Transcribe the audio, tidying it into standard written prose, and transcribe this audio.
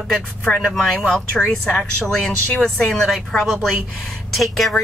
A good friend of mine, well, Teresa actually, and she was saying that I probably take every